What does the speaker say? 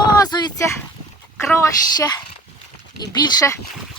Оказується краще і більше.